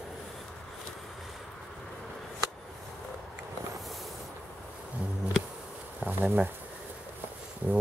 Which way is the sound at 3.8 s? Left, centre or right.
Centre.